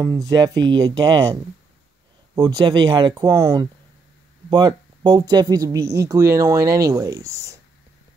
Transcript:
Zephie again. Well, Zephie had a clone, but both Zephies would be equally annoying anyways.